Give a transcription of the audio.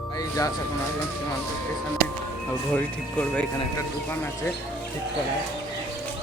এই যাস এখন আসলাম সীমান্ত স্টেশনে, ঘড়ি ঠিক করবে, এখানে একটা দোকান আছে ঠিক করার।